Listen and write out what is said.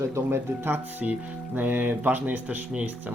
Do medytacji ważne jest też miejsce.